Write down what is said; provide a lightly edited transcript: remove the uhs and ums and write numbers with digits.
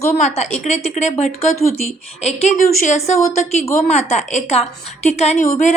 गोमाता इकडे तिकडे भटकत होती. एके दिवशी असं होतं की गोमाता एका ठिकाणी उभे.